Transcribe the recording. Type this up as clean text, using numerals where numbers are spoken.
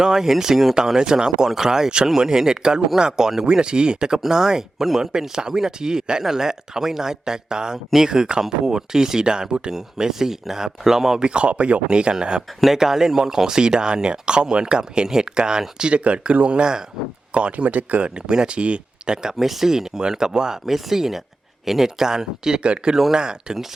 นายเห็นสิ่งต่างๆในสนามก่อนใคร ฉันเหมือนเห็นเหตุการณ์ล่วงหน้าก่อน1วินาที แต่กับนายมันเหมือนเป็น 3 วินาที และนั่นแหละทำให้นายแตกต่าง นี่คือคำพูดที่ซีดานพูดถึงเมสซี่นะครับ เรามาวิเคราะห์ประโยคนี้กันนะครับ ในการเล่นบอลของซีดานเนี่ยเขาเหมือนกับเห็นเหตุการณ์ที่จะเกิดขึ้นล่วงหน้า ก่อนที่มันจะเกิด1วินาที แต่กับเมสซี่เนี่ยเหมือนกับว่าเมสซี่เนี่ยเห็นเหตุการณ์ที่จะเกิดขึ้นล่วงหน้าถึง